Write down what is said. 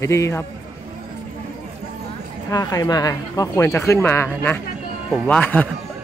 ดีครับ ถ้าใครมาก็ควรจะขึ้นมานะ ผมว่า